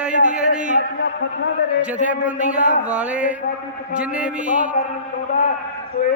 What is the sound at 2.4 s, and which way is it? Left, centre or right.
Speech, right.